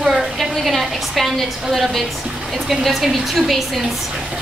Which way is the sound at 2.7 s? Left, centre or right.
Centre.